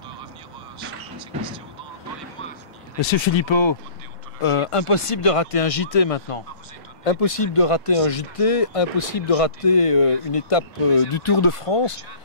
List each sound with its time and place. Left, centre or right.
1.1 s vehicle: centre
3.3 s speech: left